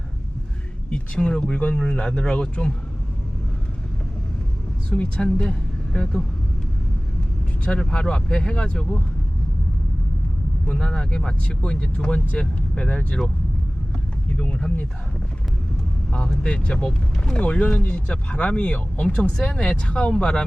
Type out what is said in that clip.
2층으로 물건을 나누라고 좀 숨이 찬데 그래도 주차를 바로 앞에 해가지고 무난하게 마치고 이제 두 번째 배달지로 이동을 합니다. 아, 근데 진짜 뭐 폭풍이 올렸는지 진짜 바람이 엄청 세네. 차가운 바람이.